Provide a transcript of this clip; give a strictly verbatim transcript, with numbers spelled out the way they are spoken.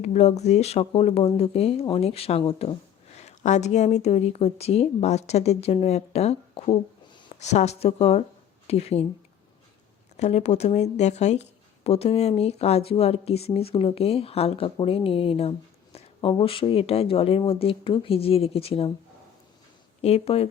ব্লগসের সকল বন্ধুকে অনেক স্বাগত। আজকে আমি তৈরি করছি বাচ্চাদের জন্য একটা খুব স্বাস্থ্যকর টিফিন। তাহলে প্রথমে দেখাই। প্রথমে আমি কাজু আর কিশমিশগুলোকে হালকা করে নিয়ে নিলাম। অবশ্যই এটা জলের মধ্যে একটু ভিজিয়ে রেখেছিলাম। এরপর।